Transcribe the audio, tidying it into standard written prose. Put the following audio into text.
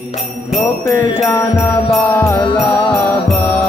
Gopi Jana Vallabha.